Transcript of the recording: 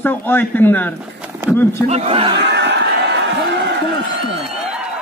Aytinglar. Ko'pchilik. Polvon bosdi.